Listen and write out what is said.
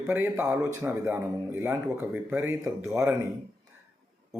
విపరీత ఆలోచన విధానము, ఇలాంటి ఒక విపరీత ధోరణి.